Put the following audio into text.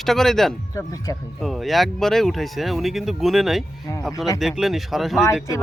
করে দেন? 24টা করে। ও, একবারে উঠাইছে, হ্যাঁ, উনি কিন্তু গুনে নাই। হ্যাঁ। আপনারা দেখলেনই, সরাসরি দেখতে।